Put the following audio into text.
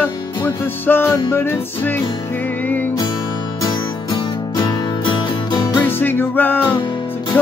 with the sun, but it's sinking. Racing around to